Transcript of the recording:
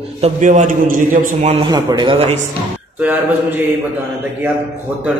तब भी आवाज़ गूंज रही थी, अब सामान लाना पड़ेगा गाइस। तो यार बस मुझे यही बताना था कि यार बहुत दर्द।